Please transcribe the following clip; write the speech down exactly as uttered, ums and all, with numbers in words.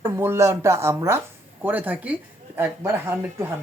মূল্যায়নটা আমরা করে থাকি একবার hundred two hundred.